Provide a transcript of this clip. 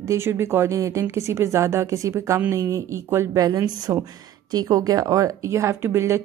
They should be coordinated, किसी पे ज़्यादा किसी पे कम नहीं है, इक्वल बैलेंस हो, ठीक हो गया। और you have to build a